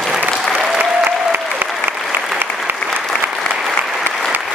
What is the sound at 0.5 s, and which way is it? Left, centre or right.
Applause, centre.